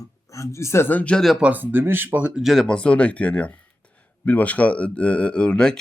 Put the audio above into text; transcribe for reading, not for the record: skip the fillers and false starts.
İstersen cer yaparsın demiş. Bak cer yaparsa örnekti yani. Bir başka örnek.